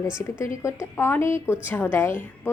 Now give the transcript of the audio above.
Recipe তৈরি করতে অনেক উৎসাহ দেয়।